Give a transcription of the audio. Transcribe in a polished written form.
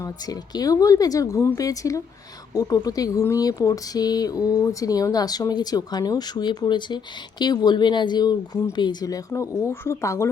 আমার ছেলে। কেউ বলবে যে ওর ঘুম পেয়েছিল? ও টোটোতে ঘুমিয়ে পড়ছে, ও হচ্ছে নিয়মিত আশ্রমে গেছে, ওখানেও শুয়ে পড়েছে। কেউ বলবে না যে ওর ঘুম পেয়েছিল। এখনও ও শুধু পাগল।